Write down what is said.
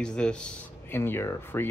This in your freezer.